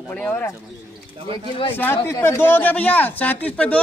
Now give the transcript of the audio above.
बढ़िया हो रहा है। 37 पे 2 हो गया भैया, 37 पे 2।